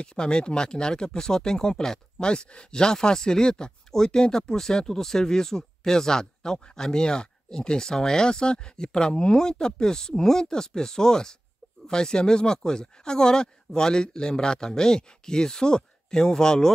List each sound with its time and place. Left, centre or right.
0.0 s speech: left